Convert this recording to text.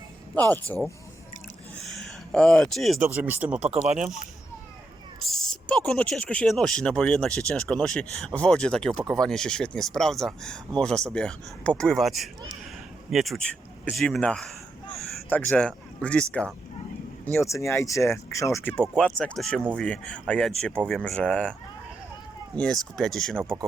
No a co? Czy jest dobrze mi z tym opakowaniem? Spoko, no ciężko się je nosi, no bo jednak się ciężko nosi. W wodzie takie opakowanie się świetnie sprawdza. Można sobie popływać, nie czuć zimna. Także ludziska, nie oceniajcie książki po okładce, jak to się mówi, a ja dzisiaj powiem, że nie skupiajcie się na opakowaniu.